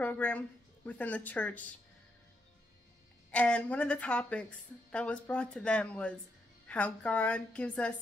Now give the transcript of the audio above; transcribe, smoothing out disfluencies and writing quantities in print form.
Program within the church. And one of the topics that was brought to them was how God gives us